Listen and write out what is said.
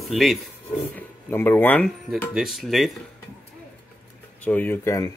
Lid. Number one, this lid, so you can